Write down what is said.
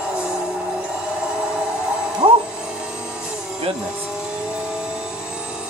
Oh, goodness.